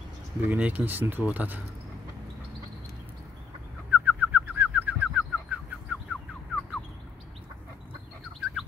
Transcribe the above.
Бүгүн экинчисин тууп атат.